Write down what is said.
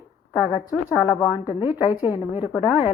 తాగొచ్చు, చాలా బాగుంటుంది. ట్రై చేయండి మీరు కూడా.